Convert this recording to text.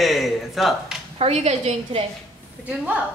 Hey, what's up? How are you guys doing today? We're doing well.